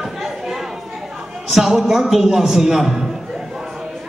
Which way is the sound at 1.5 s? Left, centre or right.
Centre.